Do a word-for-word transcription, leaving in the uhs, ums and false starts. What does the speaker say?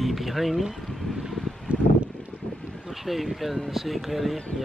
Behind me. Not sure if you can see it clearly. Yeah.